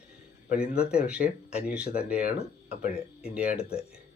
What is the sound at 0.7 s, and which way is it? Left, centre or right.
Speech, centre.